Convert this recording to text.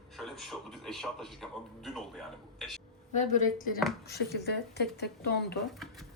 Şöyle bir şey oldu. Biz eşya taşırken, o dün oldu yani bu. Ve böreklerim bu şekilde tek tek dondu.